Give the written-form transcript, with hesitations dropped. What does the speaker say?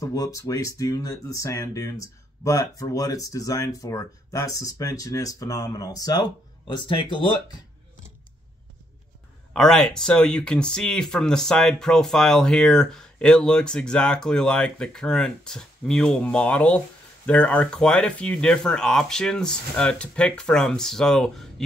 The whoops, waste dune at the sand dunes, but for what it's designed for, that suspension is phenomenal. So let's take a look. All right, so you can see from the side profile here, it looks exactly like the current Mule model. There are quite a few different options to pick from. So you